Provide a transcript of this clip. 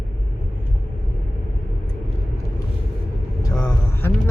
자,